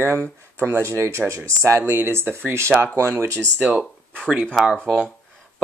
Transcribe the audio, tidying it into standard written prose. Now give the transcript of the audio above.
From Legendary Treasures. Sadly, it is the free shock one, which is still pretty powerful.